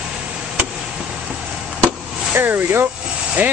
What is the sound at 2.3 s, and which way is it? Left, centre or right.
Speech, right.